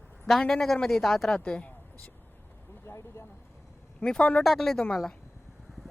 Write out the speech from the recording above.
धांडेनगरमध्ये इथं आत राहतोय. मी फॉलो टाकले तुम्हाला.